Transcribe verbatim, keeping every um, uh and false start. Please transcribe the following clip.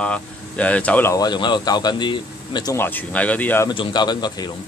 誒酒樓啊，仲喺度教緊啲咩中華廚藝嗰啲啊，咁仲教緊個麒麟。